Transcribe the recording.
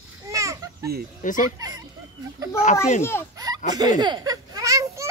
কি? এসে আফরিন, আফরিন।